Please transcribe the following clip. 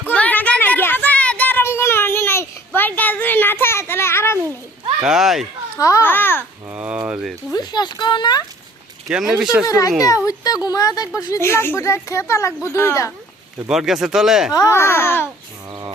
কোনো জায়গা নাই গিয়া। আরাম কোনো মানে নাই, বট গাছ যদি না থাকে তাহলে আরামই নেই। তাই? হ্যাঁ। আরে। বিশ্বাস করো না। কেমনে বিশ্বাস করবো? রাইতে হইতে ঘুমায় দেখবো শীত লাগবো, খেতা লাগবো দুইটা। বট গাছের তলে? হ্যাঁ। ও।